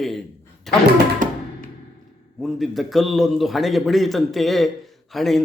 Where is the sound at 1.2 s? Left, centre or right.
Right.